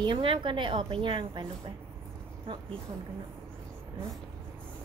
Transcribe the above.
งามๆ ก่อนได้ออกไปย่างไปลูกไป เนาะ ดีคนกันเนาะ เนาะ